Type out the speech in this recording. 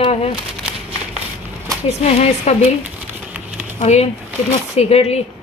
है, इसमें है इसका बिल। और ये कितना सीक्रेटली।